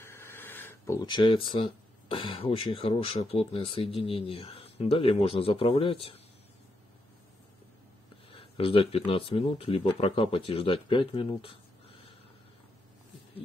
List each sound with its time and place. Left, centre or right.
0.0 s speech: centre
8.3 s speech: left